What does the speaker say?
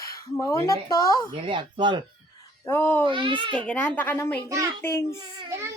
Mao na to. Dili actual. Oh, imbis kay ganahan ta ka na may greetings.